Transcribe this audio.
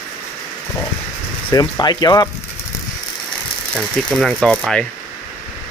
ก็เสริมปลายเกี่ยวครับ ช่างติ๊กกำลังต่อไป